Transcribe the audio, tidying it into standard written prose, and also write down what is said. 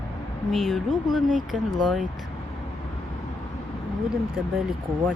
Мій улюблений Кенлайт. Будемо тебе лікувати.